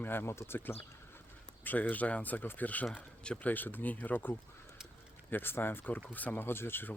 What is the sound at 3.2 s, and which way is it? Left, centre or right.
Speech, centre.